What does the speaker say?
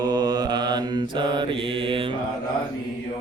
อัญชลี กรณิโย